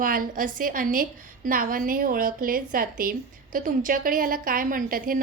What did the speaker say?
वाल असे अनेक नावाने ओळखले जाते. तर तुमच्याकडे याला काय म्हणतात हे?